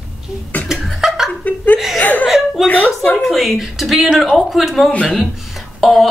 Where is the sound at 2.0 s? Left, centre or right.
Left.